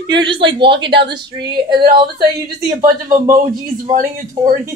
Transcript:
You're just like walking down the street, and then all of a sudden you just see a bunch of emojis running toward you.